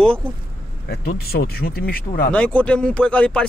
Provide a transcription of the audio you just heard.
Porco. É tudo solto, junto e misturado. Nós encontramos um porco ali.